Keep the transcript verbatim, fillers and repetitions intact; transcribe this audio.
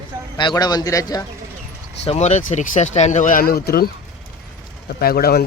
Pagoda मंदिराच्या समोरच रिक्षा स्टँडजवळ आम्ही उतरून पॅगोडा मंदिर.